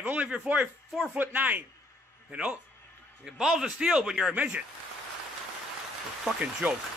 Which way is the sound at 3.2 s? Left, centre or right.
Centre.